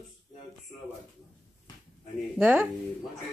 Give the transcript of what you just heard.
Yani kusura bakma. Hani Да? Maç.